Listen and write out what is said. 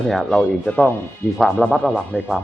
เนี่ยเราเองจะต้องมีความระมัดระวังในความ